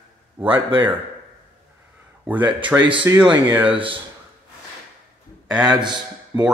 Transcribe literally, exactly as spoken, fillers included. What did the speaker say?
Right there, where that tray ceiling is, adds more.